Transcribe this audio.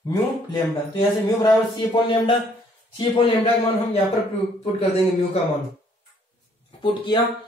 Mu lambda. तो यहाँ से म्यू बराबर C upon lambda, C upon lambda का मान हम यहाँ पर पुट कर देंगे, म्यू का मान पुट किया।